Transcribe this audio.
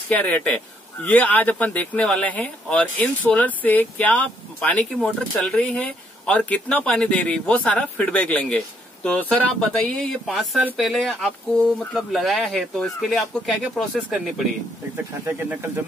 क्या रेट है, ये आज अपन देखने वाले हैं। और इन सोलर से क्या पानी की मोटर चल रही है और कितना पानी दे रही है, वो सारा फीडबैक लेंगे। तो सर आप बताइए, ये 5 साल पहले आपको मतलब लगाया है, तो इसके लिए आपको क्या क्या प्रोसेस करनी पड़ी? एक तो खाते की नकल जमा।